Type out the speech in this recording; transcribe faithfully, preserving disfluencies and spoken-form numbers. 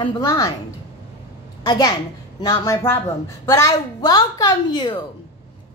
Blind. Again, not my problem. But I welcome you.